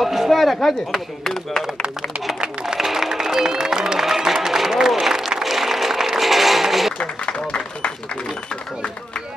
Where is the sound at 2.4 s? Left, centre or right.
Right.